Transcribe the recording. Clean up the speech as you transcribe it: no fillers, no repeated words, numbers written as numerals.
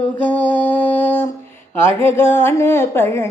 அழகான.